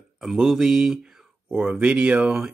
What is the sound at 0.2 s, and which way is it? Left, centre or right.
Speech, centre.